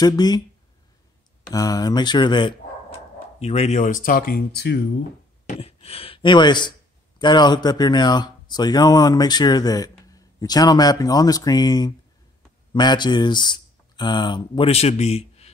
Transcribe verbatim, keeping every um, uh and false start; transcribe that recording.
Should be. Uh, and make sure that your radio is talking to. Anyways, got it all hooked up here now. So you're gonna wanna make sure that your channel mapping on the screen matches, um, what it should be.